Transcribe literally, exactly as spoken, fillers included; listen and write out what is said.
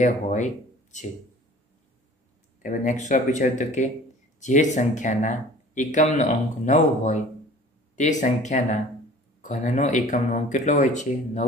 હોય છે. હવે નેક્સ્ટ શું આપ્યું છે? તો કે જે સંખ્યાના એકમનો અંક નવ હોય તે સંખ્યાના ઘનનો એકમનો અંક કેટલો હોય છે? નવ.